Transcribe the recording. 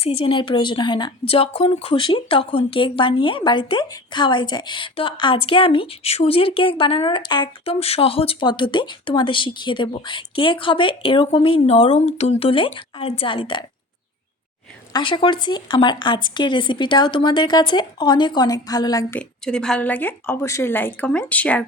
সিজনের প্রয়োজন হয় না, যখন খুশি তখন কেক বানিয়ে বাড়িতে খাওয়াই যায়। তো আজকে আমি সুজির কেক বানানোর একদম সহজ পদ্ধতি তোমাদের শিখিয়ে দেব। কেক হবে এরকমই নরম তুলতুলে আর জালিদার। আশা করছি আমার আজকের রেসিপিটাও তোমাদের কাছে অনেক অনেক ভালো লাগবে। যদি ভালো লাগে অবশ্যই like, comment, share.